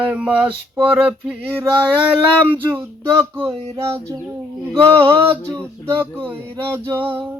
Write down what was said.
মাস পরে ফিরাই আইলাম যুদ্ধ কইরা জয় গো, যুদ্ধ কইরা জয়।